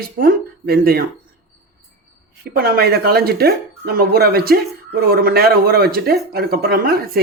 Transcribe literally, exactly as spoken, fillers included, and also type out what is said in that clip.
Spoon வெந்தயம். இப்போ நம்ம இதை களைஞ்சிட்டு நம்ம ஊற வச்சு ஒரு ஒரு மணி நேரம் ஊற வச்சுட்டு அதுக்கப்புறம் நம்ம.